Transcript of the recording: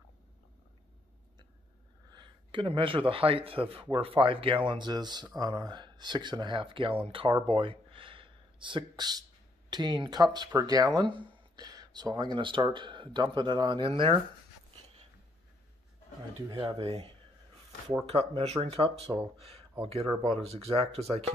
I'm going to measure the height of where 5 gallons is on a 6.5 gallon carboy. 16 cups per gallon. So I'm going to start dumping it on in there. I do have a 4-cup measuring cup, so I'll get her about as exact as I can.